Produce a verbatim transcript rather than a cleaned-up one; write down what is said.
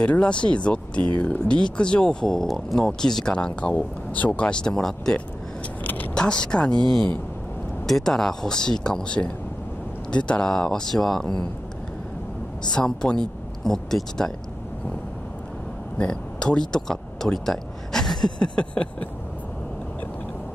出るらしいぞっていうリーク情報の記事かなんかを紹介してもらって、確かに出たら欲しいかもしれん。出たらわしは、うん、散歩に持っていきたい。うん、ね、鳥とか撮りたい。